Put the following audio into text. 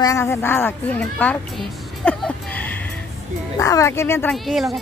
No van a hacer nada aquí en el parque. No, pero aquí es bien tranquilo.